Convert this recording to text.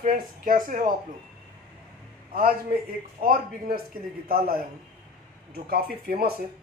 Friends, कैसे हो आप लोग। आज मैं एक और बिगनर्स के लिए गिटार लाया हूँ जो काफ़ी फेमस है।